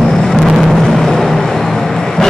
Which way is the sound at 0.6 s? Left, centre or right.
Centre.